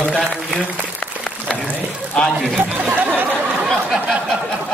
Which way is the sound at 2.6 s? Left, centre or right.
Right.